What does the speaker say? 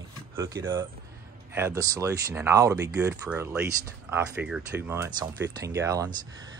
Hook it up, add the solution, and I ought to be good for at least, I figure, 2 months on 15 gallons.